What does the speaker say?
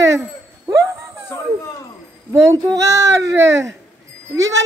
Bon courage. Viva.